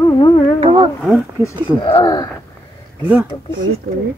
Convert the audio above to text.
A ver, ¿qué es esto? Mirá. ¿Qué es esto?